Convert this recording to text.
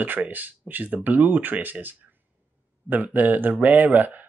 Trace, which is the blue traces, the rarer